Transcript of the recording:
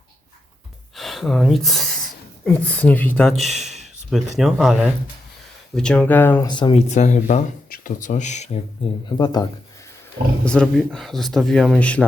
No, nic nie widać zbytnio, ale wyciągałem samicę chyba, czy to coś? Nie wiem, chyba tak. Zostawiłem jej ślad.